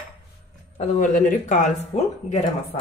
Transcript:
അതുപോലെ തന്നെ ഒരു 1/4 സ്പൂൺ ഗരം മസാല.